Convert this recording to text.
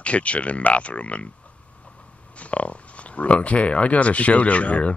Kitchen and bathroom and room. Okay, I got a shout out here.